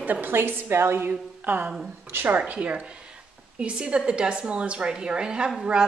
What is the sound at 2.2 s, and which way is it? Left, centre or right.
A woman's voice, right.